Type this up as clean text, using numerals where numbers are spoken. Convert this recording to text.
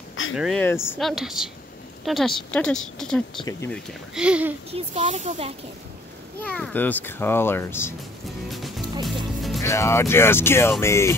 There he is. Don't touch. Don't touch. Don't touch. Don't touch. Okay, give me the camera. He's got to go back in. Yeah. Look at those colors. Oh, just kill me.